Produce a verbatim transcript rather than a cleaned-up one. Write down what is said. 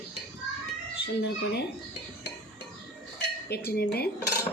সুন্দর করে কেটে নেবে।